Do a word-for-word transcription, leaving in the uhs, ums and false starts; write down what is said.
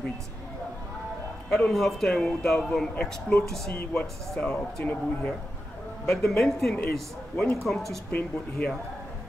With. I don't have time, we would have um, explored to see what's uh, obtainable here. But the main thing is, when you come to Springboard here,